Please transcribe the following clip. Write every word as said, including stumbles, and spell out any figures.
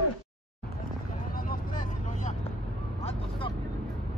Una, dos, tres, y luego ya. Alto, stop.